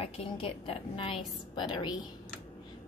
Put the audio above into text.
I can get that nice buttery.